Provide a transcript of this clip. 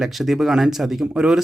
ലക്ഷദ്വീപ് കാണാൻ സാധിക്കും. ഓരോ.